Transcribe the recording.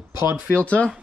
Pod filter.